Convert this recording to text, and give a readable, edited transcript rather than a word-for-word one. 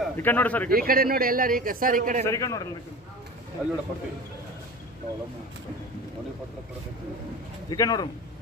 ಈ ಕಡೆ ನೋಡಿ ಸರ್, ಈ ಕಡೆ ನೋಡಿ ಎಲ್ಲರೂ, ಈ ಸರ್ ಈ ಕಡೆ. ಸರ್, ಈ ಕಡೆ ನೋಡ್ರಿ. ಅಲ್ಲಿ ನೋಡ ಪಟ್ಟಿ ನಾವು ಮನೆ ಪತ್ರ ಕೊಡಕತ್ತೀವಿ. ಈ ಕಡೆ ನೋಡ್ರಿ.